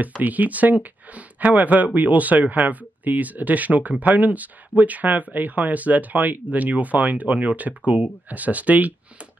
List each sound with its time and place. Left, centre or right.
0.2 s speech: right